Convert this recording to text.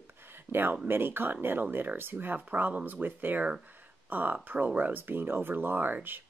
Now, many continental knitters who have problems with their purl rows being over large.